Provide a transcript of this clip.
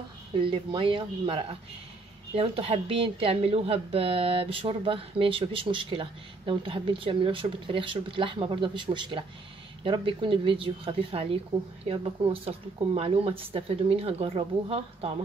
اللي بميه بمرقه. لو انتوا حابين تعملوها بشوربه ماشي، مفيش مشكلة. لو انتوا حابين تعملوها شوربة فراخ، شوربة لحمه، برضه مفيش مشكلة. يا رب يكون الفيديو خفيف عليكم، يا رب أكون وصلت لكم معلومة تستفادوا منها، جربوها طعمها.